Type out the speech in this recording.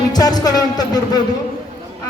ವಿಚಾರಿಸ್ಕೊಳ್ಳುವಂಥದ್ದು ಇರ್ಬೋದು.